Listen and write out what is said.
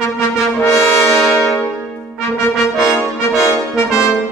(no speech)